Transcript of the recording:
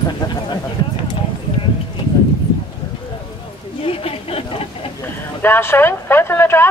Now showing fourth in the draft.